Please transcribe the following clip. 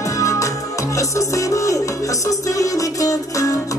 Xusuustaydi keedka.